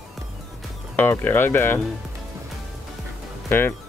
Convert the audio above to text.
Okay, right there. And.